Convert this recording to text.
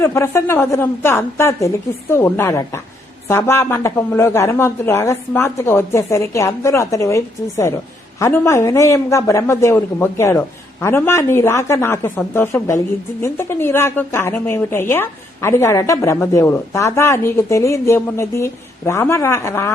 ప్రసన్న వదనంతో అంతా తిలకిస్తూ ఉన్నాడట. సభా మండపంలోకి హనుమంతుడు అకస్మాత్తుగా వచ్చేసరికి అందరూ అతని వైపు చూశారు. హనుమ వినయంగా బ్రహ్మదేవునికి మొక్కాడు. హనుమ, నీ రాక నాకు సంతోషం కలిగించింది. ఇంతకు నీ రాక కారణమేమిటయ్యా అడిగాడట బ్రహ్మదేవుడు. తాతా, నీకు తెలియంది ఏమున్నది? రామ.